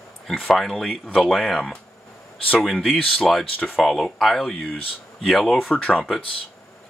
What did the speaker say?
and finally the Lamb. So in these slides to follow, I'll use yellow for trumpets,